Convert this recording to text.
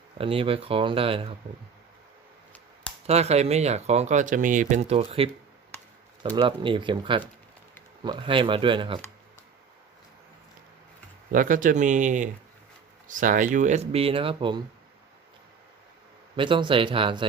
อันนี้ไว้คล้องได้นะครับผม ถ้าใครไม่อยากคล้องก็จะมีเป็นตัวคลิป สำหรับหนีบเข็มขัด มาให้มาด้วยนะครับ แล้วก็จะมี สาย USB นะครับผม ไม่ต้องใส่ถ่านใส่